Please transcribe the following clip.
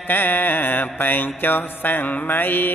Ka peng čoh sang mai.